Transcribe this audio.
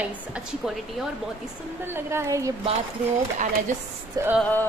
अच्छी क्वालिटी है और बहुत ही सुंदर लग रहा है ये bathrobe. And I just